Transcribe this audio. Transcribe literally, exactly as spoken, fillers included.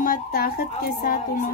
ताकत के साथ उन्होंने।